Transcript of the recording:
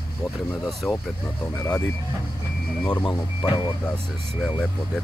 Potrebno je da se opet na tome radi. Normalno prvo da se sve lepo